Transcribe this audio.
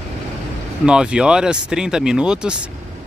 9 horas 30 minutos.